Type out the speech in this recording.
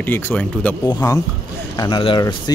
KTX went to the Pohang, another